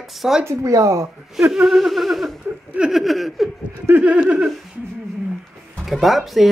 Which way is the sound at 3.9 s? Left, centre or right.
Right.